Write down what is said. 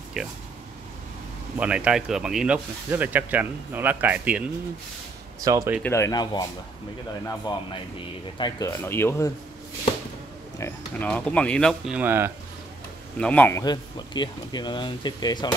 Chưa? Bọn này tay cửa bằng inox này, rất là chắc chắn, nó đã cải tiến so với cái đời na vòm rồi. Mấy cái đời na vòm này thì cái tay cửa nó yếu hơn. Đấy, nó cũng bằng inox nhưng mà nó mỏng hơn bọn kia. Bọn kia nó thiết kế sau này.